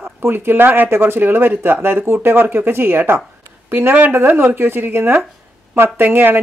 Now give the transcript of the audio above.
പുളിക്കുള്ള ഏറ്റക്കുറച്ചിലുകൾ വരുത്തുക, അതായത് കൂട്ടുക കുറയ്ക്കുകയൊക്കെ ചെയ്യുക കേട്ടോ. പിന്നെ വേണ്ടത് നുറുക്കി വെച്ചിരിക്കുന്ന മത്തങ്ങയാണ്.